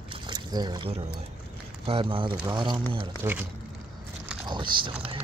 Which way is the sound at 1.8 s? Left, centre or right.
Right.